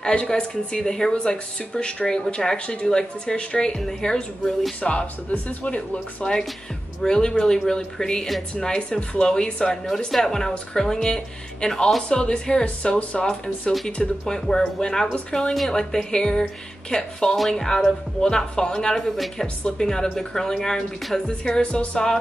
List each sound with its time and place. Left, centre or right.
0.0 s a woman's voice: centre
5.3 s speech: left
7.0 s a woman's voice: centre
19.4 s a woman's voice: centre
21.3 s a woman's voice: centre